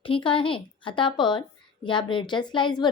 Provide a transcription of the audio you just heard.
ठीक आहे, आता आपण या ब्रेडच्या स्लाइसवर.